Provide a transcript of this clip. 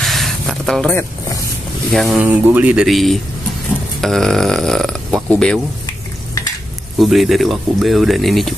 Turtle Red yang gue beli dari Wakubeu. Gue beli dari Wakubeu dan ini